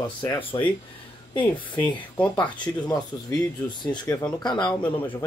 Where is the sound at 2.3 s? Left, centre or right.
Centre.